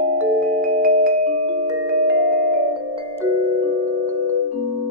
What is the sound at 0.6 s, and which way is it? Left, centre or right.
Music, right.